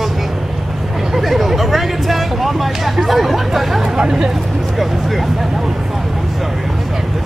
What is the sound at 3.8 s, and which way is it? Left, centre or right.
Speech, centre.